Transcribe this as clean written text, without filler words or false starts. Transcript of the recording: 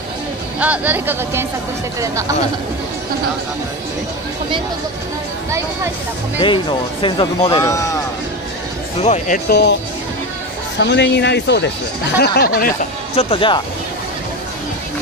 あ、誰かが検索してくれた。コメント、ライブ配信だ、コメント。レイの専属モデル。すごい、サムネになりそうです。お姉さん、ちょっとじゃあ。